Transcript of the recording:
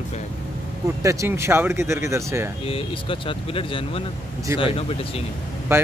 कोई touching shower किधर किधर से है? ये इसका छत पिलर जेन्युइन है जी भाई। साइडों पे टचिंग है। भाई।